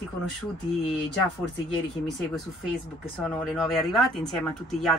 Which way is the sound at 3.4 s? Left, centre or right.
Centre.